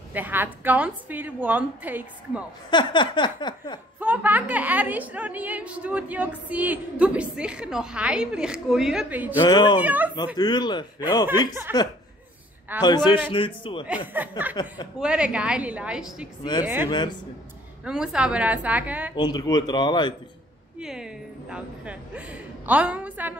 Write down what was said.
Der hat ganz viele One-Takes gemacht. Von wegen, er ist noch nie im Studio gewesen. Du bist sicher noch heimlich üben im Studio. Ja, natürlich. Ja, fix. Habe ich sonst nichts zu tun. Hure geile Leistung gewesen. Merci, merci. Man muss aber auch sagen... Unter guter Anleitung. Yeah, danke. Aber man muss auch noch